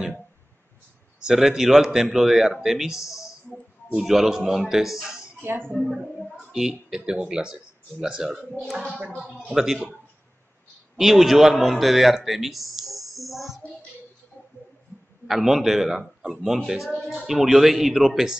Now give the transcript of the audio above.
Se retiró al templo de Artemis, huyó a los montes. ¿Qué hace? Y tengo clase ahora. Un ratito. Y huyó al monte de Artemis, al monte, ¿verdad? A los montes, y murió de hidropesía.